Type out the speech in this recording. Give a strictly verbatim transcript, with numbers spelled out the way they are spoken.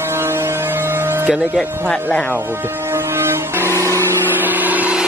It's gonna get quite loud.